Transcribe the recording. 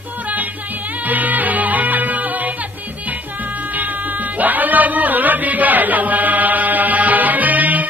Wax lagula dhigaa lawaa.